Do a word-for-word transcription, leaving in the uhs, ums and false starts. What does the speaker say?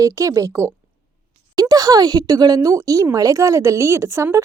ಬೇಕೇ ಬೇಕು. ಇಂತಹ ಹಿಟ್ಟುಗಳನ್ನು ಈ ಮಳೆಗಾಲದಲ್ಲಿ ಸಂರಕ್ಷ.